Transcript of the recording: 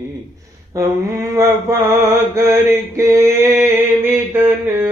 हम वफा करके भी।